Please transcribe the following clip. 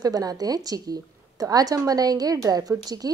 पे बनाते हैं चिक्की। तो आज हम बनाएंगे ड्राई फ्रूट चिक्की।